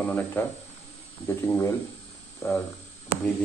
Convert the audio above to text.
অনেকটা getting well, তার।